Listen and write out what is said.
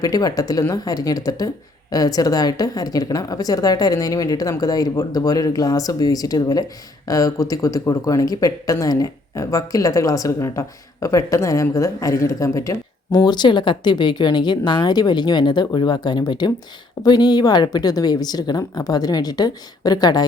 പിടി വട്ടത്തിലൊന്ന് അരിഞ്ഞെടുത്തിട്ട് ചെറുതായിട്ട് അരിഞ്ഞെടുക്കണം. അപ്പോൾ ചെറുതായിട്ട് അരിയുന്നതിന് വേണ്ടിയിട്ട് നമുക്കത് ഇതുപോലെ ഒരു ഗ്ലാസ് ഉപയോഗിച്ചിട്ട് ഇതുപോലെ കുത്തി കുത്തി കൊടുക്കുകയാണെങ്കിൽ പെട്ടെന്ന് തന്നെ, വക്കില്ലാത്ത ഗ്ലാസ് എടുക്കണം കേട്ടോ. അപ്പോൾ പെട്ടെന്ന് തന്നെ നമുക്കത് അരിഞ്ഞെടുക്കാൻ പറ്റും. മൂർച്ചയുള്ള കത്തി ഉപയോഗിക്കുകയാണെങ്കിൽ നാര് വലിഞ്ഞു എന്നത് ഒഴിവാക്കാനും പറ്റും. അപ്പോൾ ഇനി ഈ വാഴപ്പിണ്ടി ഒന്ന് വേവിച്ചെടുക്കണം. അപ്പോൾ അതിന് വേണ്ടിയിട്ട് ഒരു കടായി.